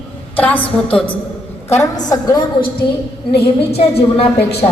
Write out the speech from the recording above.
त्रास होतोच, कारण सगळ्या गोष्टी नेहमीच्या जीवनापेक्षा.